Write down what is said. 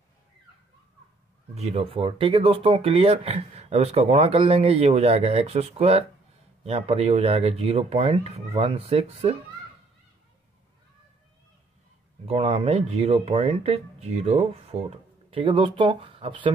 04। ठीक है दोस्तों, क्लियर। अब इसका गुणा कर लेंगे, ये हो जाएगा एक्स स्क्वायर, यहाँ पर ये हो जाएगा 0.16 गुणा में 0.04। ठीक है दोस्तों, अब।